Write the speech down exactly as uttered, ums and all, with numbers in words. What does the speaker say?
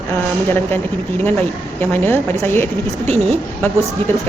uh, menjalankan aktiviti dengan baik. Yang mana pada saya aktiviti seperti ini bagus diteruskan.